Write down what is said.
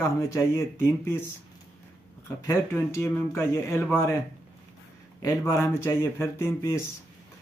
हमें चाहिए 3 पीस। फिर 20 mm का ये एल बार है, एल बार हमें चाहिए फिर 3 पीस।